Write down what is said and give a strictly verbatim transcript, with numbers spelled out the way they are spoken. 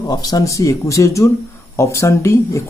Option C Ekushey June, option D.